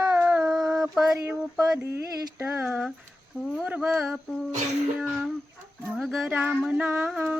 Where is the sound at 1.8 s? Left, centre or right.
Right.